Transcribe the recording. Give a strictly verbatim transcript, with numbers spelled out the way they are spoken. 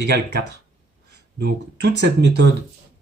égale quatre. Donc toute cette méthode.